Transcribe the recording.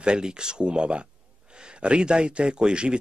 Velik s Humova. Ridajte koji živite.